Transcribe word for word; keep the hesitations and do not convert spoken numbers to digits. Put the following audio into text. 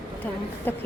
Так, такий.